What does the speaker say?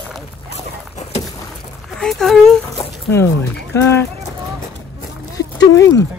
Hi, Taru. Oh my God. What you doing?